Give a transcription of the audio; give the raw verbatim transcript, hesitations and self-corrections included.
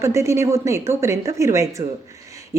पद्धतीने होत नाही तोपर्यंत फिरवायचं.